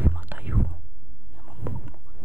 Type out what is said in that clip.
Matayo.